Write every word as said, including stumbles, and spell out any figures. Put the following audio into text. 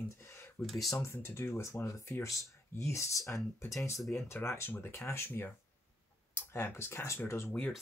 Would be something to do with one of the fierce yeasts and potentially the interaction with the cashmere, because um, cashmere does weird